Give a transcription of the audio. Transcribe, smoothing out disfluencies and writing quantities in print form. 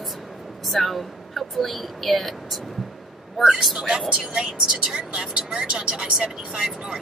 So hopefully it works well. Use the left two lanes to turn left to merge onto I-75 North.